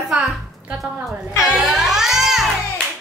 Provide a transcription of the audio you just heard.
ฟ้า ก็ต้องเราแล้วแหละ